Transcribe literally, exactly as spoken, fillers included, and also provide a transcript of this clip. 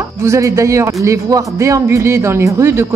Vous allez d'ailleurs les voir déambuler dans les rues de